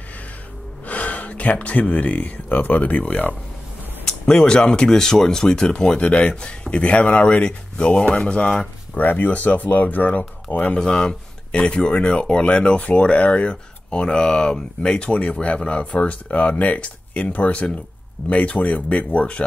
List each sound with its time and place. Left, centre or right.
0.8 s speech: left
4.0 s speech: centre
8.9 s speech: left
10.8 s speech: centre